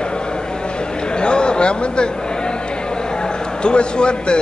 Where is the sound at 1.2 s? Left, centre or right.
Left.